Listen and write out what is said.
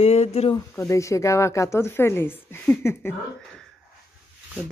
Pedro, quando ele chegar, vai ficar todo feliz. Quando